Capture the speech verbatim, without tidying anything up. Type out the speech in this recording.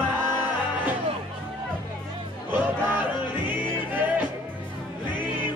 Oh, gotta leave it, leave.